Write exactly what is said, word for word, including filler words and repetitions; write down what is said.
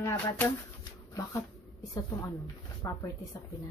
Nga ba to? Baka isa tong ano, property sa Pinas.